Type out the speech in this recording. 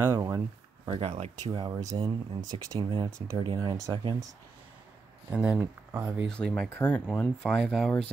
Another one where I got like 2 hours in 16 minutes and 39 seconds. And then obviously my current one, 5 hours.